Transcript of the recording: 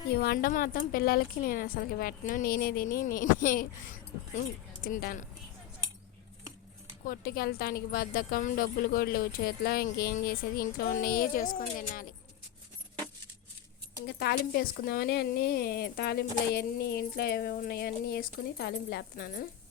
ఈ వంట మాత్రం పిల్లలకి నేను అసలుకి పెట్టను, నేనే తిని నేనే తింటాను. కొట్టుకెళ్తానికి బద్ధకం, డబ్బులు కూడా లేవు చేతిలో. ఇంకేం చేసేది, ఇంట్లో ఉన్నయే చేసుకొని తినాలి. ఇంకా తాలింపు వేసుకుందామని అన్నీ తాలింపులు అవన్నీ ఇంట్లో ఏమేమి ఉన్నాయో అన్నీ వేసుకుని తాలింపులు వేస్తున్నాను.